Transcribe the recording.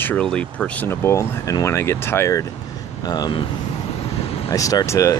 Naturally personable, and when I get tired, I start to